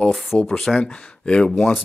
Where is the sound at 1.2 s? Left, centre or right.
Left.